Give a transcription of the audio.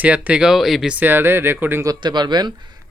থেকেও এই ভিসিআরে রেকর্ডিং করতে পারবেন।